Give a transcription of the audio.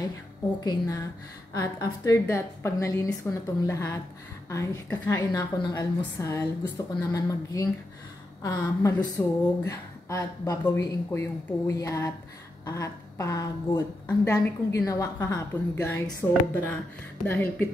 Okay na. At after that, pag nalinis ko na tong lahat, ay kakain na ako ng almusal. Gusto ko naman maging malusog at babawiin ko yung puyat at pagod. Ang dami kong ginawa kahapon, guys. Sobra. Dahil